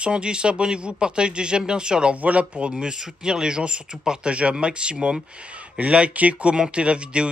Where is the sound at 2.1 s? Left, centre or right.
Right.